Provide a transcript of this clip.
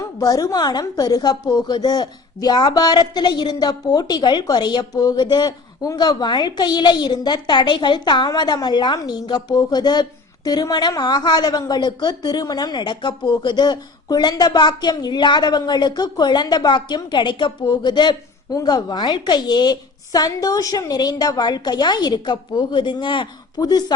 வருமானம் பெருக போகுது. வியாபாரத்துல இருந்த போட்டிகள் குறைய போகுது. உங்க வாழ்க்கையில இருந்த தடைகள் தாமதமெல்லாம் நீங்க போகுது. திருமணம் ஆகாதவங்களுக்கு திருமணம் நடக்க போகுது. குழந்தை பாக்கியம் இல்லாதவங்களுக்கு குழந்தை பாக்கியம் கிடைக்க போகுது. உங்க வாழ்க்கையே சந்தோஷம் நிறைந்த வாழ்க்கையா இருக்க போகுதுங்க. புதுசா.